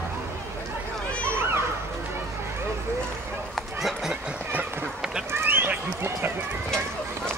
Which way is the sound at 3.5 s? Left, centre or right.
Centre.